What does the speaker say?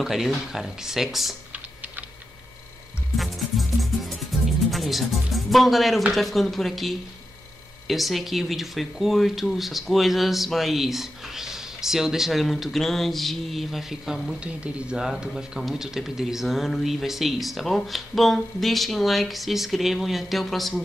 Carinha, cara, que sexy. Beleza. Bom, galera, o vídeo vai ficando por aqui. Eu sei que o vídeo foi curto, essas coisas, mas se eu deixar ele muito grande, vai ficar muito renderizado, vai ficar muito tempo renderizando e vai ser isso, tá bom? Bom, deixem um like, se inscrevam e até o próximo.